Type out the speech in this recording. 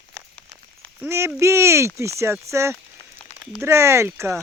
Не бійтеся, це дрелька.